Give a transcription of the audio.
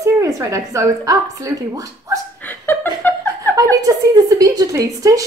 Serious right now, because I was absolutely, what? What? I need to see this immediately. Station.